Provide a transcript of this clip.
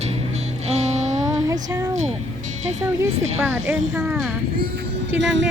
อ๋อ ให้เช่า 20 บาทเองค่ะ ที่นั่งเนี่ย